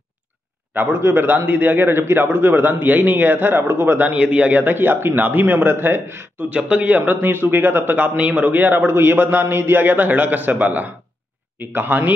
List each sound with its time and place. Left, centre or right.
0.7 s a man's voice: right
6.5 s a man's voice: centre